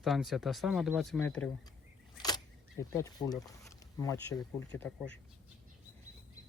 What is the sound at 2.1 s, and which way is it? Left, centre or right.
Keys jangling, centre.